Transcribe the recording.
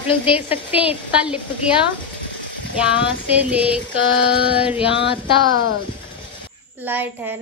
आप लोग देख सकते हैं इतना लिप गया, यहाँ से लेकर यहाँ तक। लाइट है।